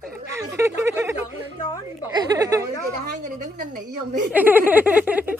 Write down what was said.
Giận lên chó đi bộ về đó. Hai người đi đứng năn nỉ giùm đi.